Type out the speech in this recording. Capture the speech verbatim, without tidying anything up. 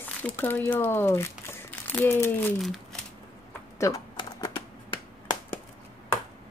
סוכריות, ייי. טוב.